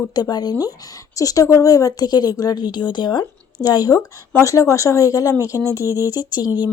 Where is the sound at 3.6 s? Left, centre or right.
Left.